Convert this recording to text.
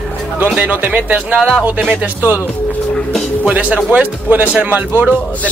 Donde no te metes nada o te metes todo. Puede ser West, puede ser Marlboro.